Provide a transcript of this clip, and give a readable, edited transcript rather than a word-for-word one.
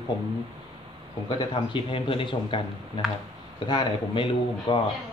ผมก็จะทำคลิปให้เพื่อนๆได้ชมกันนะครับ แต่ถ้าไหนผมไม่รู้ผมก็